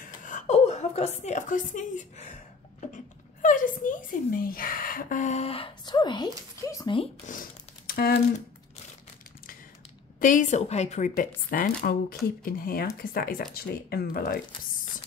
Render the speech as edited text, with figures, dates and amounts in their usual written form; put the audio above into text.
Oh, I've got a sneeze. I've got a sneeze. I had a sneeze in me. Sorry, excuse me. These little papery bits then I will keep in here because that is actually envelopes.